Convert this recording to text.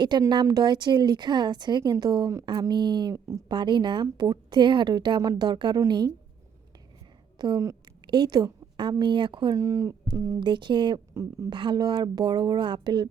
এটার নাম ডয়েচে লেখা আছে, কিন্তু আমি পারি না পড়তে, আর ওইটা আমার দরকারও নেই। তো এই তো আমি এখন দেখে ভালো আর বড় বড় আপেল।